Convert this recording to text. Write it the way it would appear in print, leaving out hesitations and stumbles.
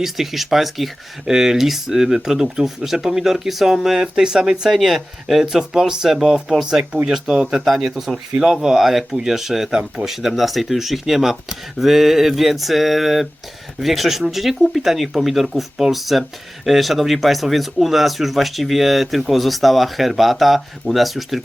Listy hiszpańskich list produktów, że pomidorki są w tej samej cenie co w Polsce, bo w Polsce jak pójdziesz, to te tanie to są chwilowo, a jak pójdziesz tam po 17, to już ich nie ma, więc większość ludzi nie kupi tanich pomidorków w Polsce, szanowni państwo, więc u nas już właściwie tylko została herbata, u nas już tylko